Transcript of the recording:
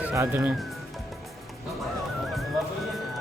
સાધનો.